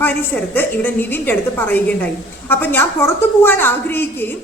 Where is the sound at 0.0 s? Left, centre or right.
Centre.